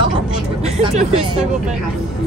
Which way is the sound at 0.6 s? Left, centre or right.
Right.